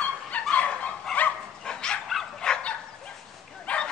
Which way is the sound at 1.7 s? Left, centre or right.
Centre.